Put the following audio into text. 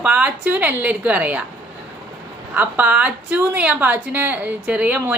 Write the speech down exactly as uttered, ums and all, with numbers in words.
പാച്ചുവിനെ എല്ലാവർക്കും അറിയാം. ആ പാച്ചുന്ന് ഞാൻ പാച്ചുവിനെ ചെറിയ മോൻ.